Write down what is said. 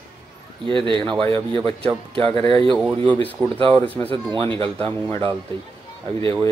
ये देखना भाई अब ये बच्चा क्या करेगा, ये ओरियो बिस्कुट था और इसमें से धुआं निकलता है मुंह में डालते ही। अभी देखो।